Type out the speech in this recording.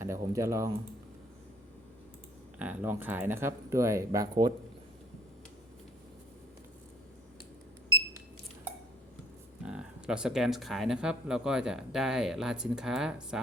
เดี๋ยวผมจะลองขายนะครับด้วยบาร์โค้ด เราสแกนขายนะครับ เราก็จะได้รหัสสินค้า